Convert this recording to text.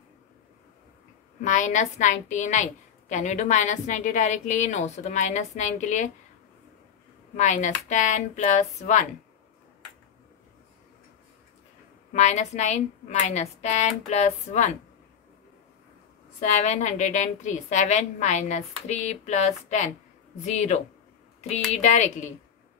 Minus 99. Can we do minus 90 directly? No. So the minus 9 के लिए minus 10 plus 1. Minus 9 minus 10 plus 1. 703. 7 minus 3 plus 10. 0. 3 directly.